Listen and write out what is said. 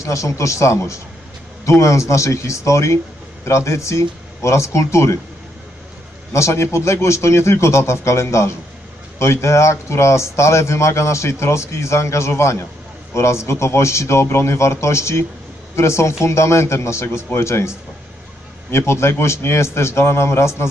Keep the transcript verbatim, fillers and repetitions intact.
Naszą tożsamość, dumę z naszej historii, tradycji oraz kultury. Nasza niepodległość to nie tylko data w kalendarzu. To idea, która stale wymaga naszej troski i zaangażowania oraz gotowości do obrony wartości, które są fundamentem naszego społeczeństwa. Niepodległość nie jest też dana nam raz na